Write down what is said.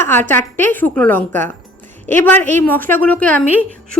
আর 4টে শুকনো লঙ্কা। এবার এই মশলাগুলোকে আমি